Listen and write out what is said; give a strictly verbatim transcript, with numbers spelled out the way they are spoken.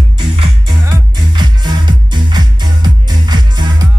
(no speech)